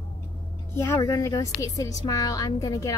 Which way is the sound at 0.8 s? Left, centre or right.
Centre.